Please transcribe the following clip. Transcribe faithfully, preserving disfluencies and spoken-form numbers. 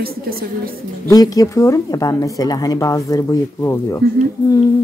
Kesebilirsin. Bıyık yapıyorum ya ben mesela, hani bazıları bıyıklı oluyor.